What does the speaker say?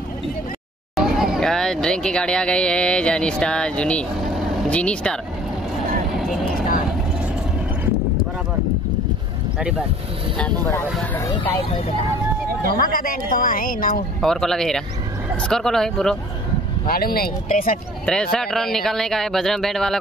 क्या ड्रिंक की गाड़ी आ गई है, जानी स्टार जुनी जीनी स्टार। जीनी स्टार बराबर सरी बात बराबर। काय धमाका बैंड तो है ना। और कोला भी हेरा स्कोर कोलो है पूरो मालूम नहीं। 63 63 रन निकालने का है बजरंग बैंड वाला।